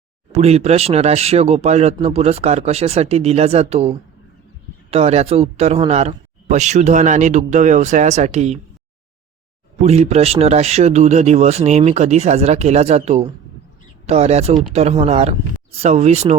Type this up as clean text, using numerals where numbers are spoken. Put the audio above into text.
पुढील प्रश्न, राष्ट्रीय गोपाल रत्न पुरस्कार कशासाठी दिला जातो? तर याचं उत्तर होणार पशुधन आणि दुग्ध व्यवसायासाठी. पुढील प्रश्न, राष्ट्रीय दूध दिवस नेहमी कधी साजरा केला जातो? तर याचं उत्तर होणार 26.